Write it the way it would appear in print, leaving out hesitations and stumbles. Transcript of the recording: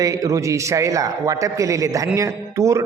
रोजी शाळेला वाटप केलेले धान्य तूर.